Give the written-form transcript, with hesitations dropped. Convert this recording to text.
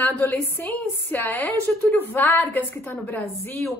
Na adolescência é Getúlio Vargas que está no Brasil.